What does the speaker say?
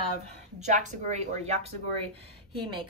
Have Jack Zaguri or Yak Zaguri. He may